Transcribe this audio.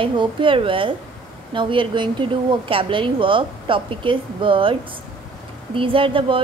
I hope you are well. Now we are going to do vocabulary work. Topic is birds. These are the birds.